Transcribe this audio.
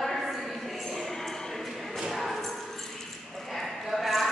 Let her see me take it. Yeah. Okay, go back.